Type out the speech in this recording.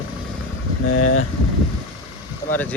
ને તમારે જે.